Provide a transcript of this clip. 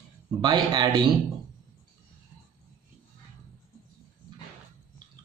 By adding